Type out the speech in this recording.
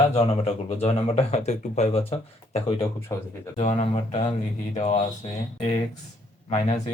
জ নাম্বারটা করবো। জ নাম্বারটা হয়তো একটু ভয় পাচ্ছ, দেখো এটা খুব সহজে হয়ে যাবে। জ নাম্বারটা লিখি দেওয়া আছে এক্স মাইনাস।